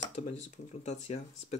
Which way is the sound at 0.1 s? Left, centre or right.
Left.